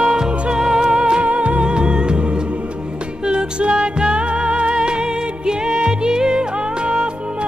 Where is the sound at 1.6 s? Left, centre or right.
Right.